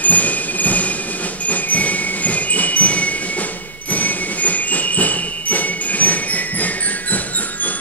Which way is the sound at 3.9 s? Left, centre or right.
Left.